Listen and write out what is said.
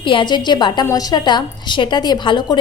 পেঁয়াজের যে বাটা মশলাটা সেটা দিয়ে ভালো করে।